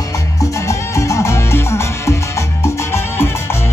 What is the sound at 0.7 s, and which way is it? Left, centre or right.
Music, left.